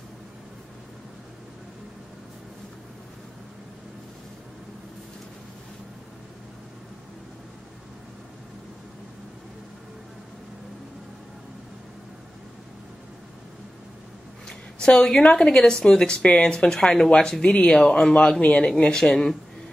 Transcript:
So you're not going to get a smooth experience when trying to watch video on LogMeIn Ignition.